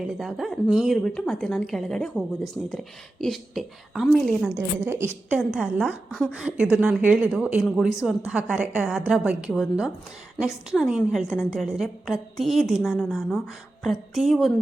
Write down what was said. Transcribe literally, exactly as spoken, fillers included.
ಹೇಳಿದಾಗ ನೀರು ಬಿಟ್ಟು ಮತ್ತೆ ನಾನು ಕೆಳಗಡೆ ಹೋಗೋದು ಸ್ನೇಹಿತರೆ, ಇಷ್ಟೇ. ಆಮೇಲೆ ಏನಂತ ಹೇಳಿದರೆ, ಇಷ್ಟೇ ಅಂತ ಅಲ್ಲ, ಇದು ನಾನು ಹೇಳಿದ್ದು ಏನು ಗುಡಿಸುವಂತಹ ಕಾರ್ಯ ಅದರ ಬಗ್ಗೆ ಒಂದು. ನೆಕ್ಸ್ಟ್ ನಾನು ಏನು ಹೇಳ್ತೇನೆ ಅಂತ ಹೇಳಿದರೆ, ಪ್ರತಿದಿನವೂ ನಾನು ಪ್ರತಿಯೊಂದು.